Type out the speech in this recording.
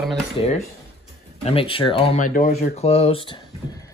Bottom of the stairs. I make sure all my doors are closed.